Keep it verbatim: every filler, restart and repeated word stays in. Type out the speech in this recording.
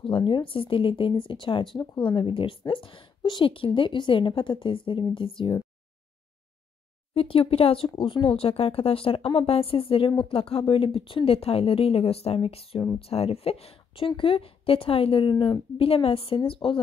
Kullanıyorum. Siz dilediğiniz iç harcını kullanabilirsiniz. Bu şekilde üzerine patateslerimi diziyorum. Video birazcık uzun olacak arkadaşlar ama ben sizlere mutlaka böyle bütün detaylarıyla göstermek istiyorum bu tarifi. Çünkü detaylarını bilemezseniz o zaman